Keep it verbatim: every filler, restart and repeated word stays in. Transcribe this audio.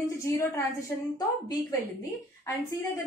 నుంచి zero transition తో బీకి వెళ్ళింది అండ్ సి దగ్గర.